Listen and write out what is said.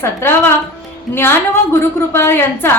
17वा ज्ञान व गुरुकृपा यांचा.